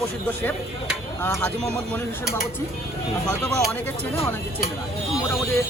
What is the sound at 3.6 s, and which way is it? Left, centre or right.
Speech, centre.